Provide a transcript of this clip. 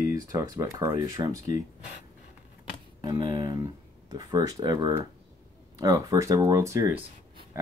Talks about Carl Yastrzemski. And then the first ever World Series.